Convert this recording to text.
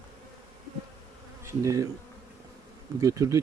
Şimdi bu götürdüğü.